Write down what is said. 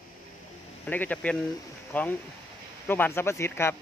อันนี้ก็จะเป็นของ โรงพยาบาลสรรพสิทธิ์ครับ